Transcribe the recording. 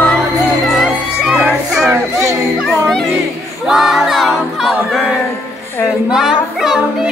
They're searching for me while I'm covered in my from.